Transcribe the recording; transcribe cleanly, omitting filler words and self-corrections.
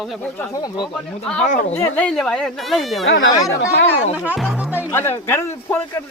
હું તો શું રોતો? હું તો હારો. લઈ લેવાય, એ લઈ લેવાય. ના, ના, ના, હારો. અને ઘરે ફોન કર.